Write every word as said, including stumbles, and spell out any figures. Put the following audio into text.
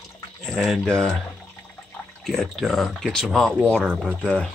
and uh, get, uh, get some hot water. But the